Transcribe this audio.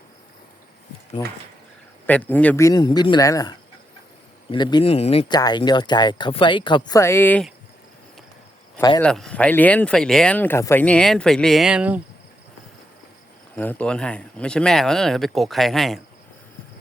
โอ้ เป็ดมันจะบินบินไปไหนล่ะ มีแต่บินนี่จ่ายอย่างเดียวจ่ายขับไฟขับไฟ ไฟละไฟเหรียญไฟเหรียญขับไฟเนียนไฟเหรียญ เออตัวให้ไม่ใช่แม่เขาเนอะไปกกใครให้